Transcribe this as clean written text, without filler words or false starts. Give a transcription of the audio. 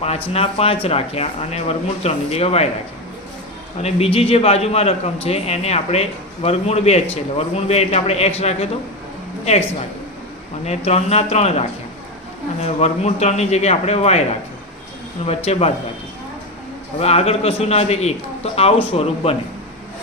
5ના 5 રાખ્યા અને વર્ગમૂળ 3ની જગ્યાએ વાય રાખ્યા. અને બીજી જે બાજુમાં રકમ છે એને આપણે વર્ગમૂળ 2 જ છે, એટલે વર્ગમૂળ 2 એટલે આપણે એક્સ રાખ્યો તો એક્સ રાખ્યો અને 3ના 3 રાખ્યા અને વર્ગમૂળ 3ની જગ્યાએ આપણે વાય રાખ્યો અને વચ્ચે બાદ બાકી. હવે આગળ કશું ના તે 1, તો આવું સ્વરૂપ બને.